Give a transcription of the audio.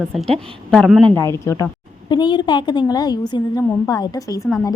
Result permanent ആയിരിക്കും കേട്ടോ. പിന്നെ ഈ ഒരു പാക്ക് നിങ്ങൾ യൂസ് ചെയ്യുന്നതിന് മുമ്പായിട്ട് ഫേസ് നന്നായിട്ട്